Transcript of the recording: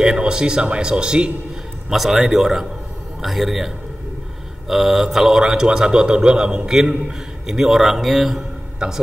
NOC sama SOC, masalahnya di orang. Akhirnya kalau orang cuma satu atau dua nggak mungkin. Ini orangnya Tangsel.